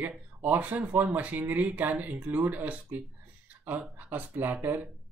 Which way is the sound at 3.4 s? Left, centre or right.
Right.